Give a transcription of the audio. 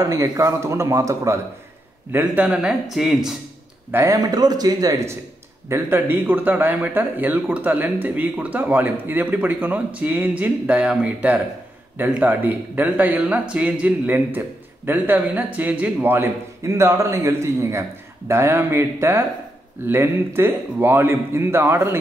நீங்கள் எக்காரணத்தை கொண்டு மாற்றக்கூடாது. டெல்டான்னு என்ன? சேஞ்ச். டயாமீட்டரில் ஒரு சேஞ்ச் ஆகிடுச்சு. டெல்டா டி கொடுத்தா டயாமீட்டர், எல் கொடுத்தா லென்த், we கொடுத்தா வால்யூம். இது எப்படி படிக்கணும்? Change in diameter delta D. Delta எல்னா change in length, delta Veena change in volume. இந்த ஆர்டர் நீங்கள் எழுதிக்கிங்க. Diameter, length, volume, இந்த ஆர்டர்.